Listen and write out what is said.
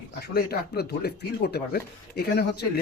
আসলে এটা আপনারা ধরলে ফিল করতে পারবেন। এখানে হচ্ছে।